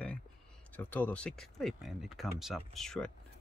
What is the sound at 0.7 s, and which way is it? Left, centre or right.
Speech, centre.